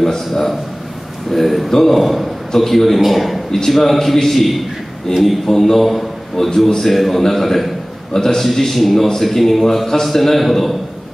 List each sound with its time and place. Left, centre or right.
0.0 s a man's voice: centre
2.0 s a man's voice: centre
8.1 s a man's voice: left
8.5 s a man's voice: centre